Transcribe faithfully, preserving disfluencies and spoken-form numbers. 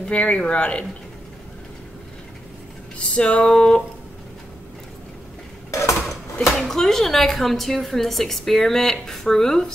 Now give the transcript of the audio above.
Very rotted. So the conclusion I come to from this experiment proves